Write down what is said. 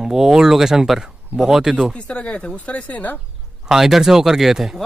वो लोकेशन पर बहुत ही दूर। किस तरह गए थे? उस तरह से ना? हाँ, इधर से होकर गए थे।